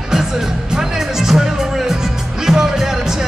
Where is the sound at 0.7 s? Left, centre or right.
Centre.